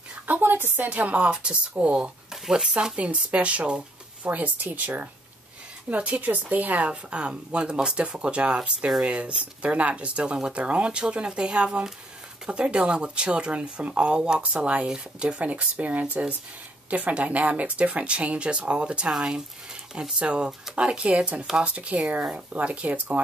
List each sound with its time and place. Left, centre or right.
0.3 s speech: right
2.4 s speech: centre
2.7 s a woman's voice: right
6.9 s speech: right